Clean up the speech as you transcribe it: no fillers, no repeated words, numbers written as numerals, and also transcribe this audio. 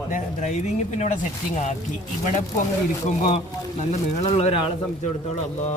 Driving പിന്നെ ഇവിടെ setting ആക്കി. ഇവിടെ ഇപ്പോൾ അങ്ങനെ ഇരിക്കുമ്പോൾ നല്ല നീളമുള്ള ഒരാളെ സംബന്ധിച്ചിടത്തോളം അല്ലാ.